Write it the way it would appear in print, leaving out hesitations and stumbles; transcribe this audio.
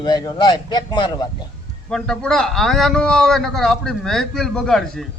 વાયરો લાય પેક મારવા દે. પણ ટપુડા, આયા નો આવે, નકર આપણી મહેફિલ બગાડશે.